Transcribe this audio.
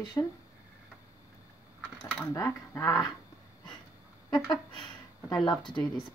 Put that one back. Ah. They love to do this.